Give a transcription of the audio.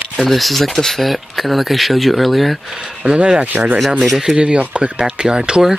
And this is like the fit, kind of like I showed you earlier. I'm in my backyard right now. Maybe I could give you a quick backyard tour.